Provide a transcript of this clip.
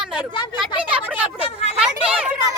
అన్నారు. కట్టింది అప్పటికప్పుడు కట్టి.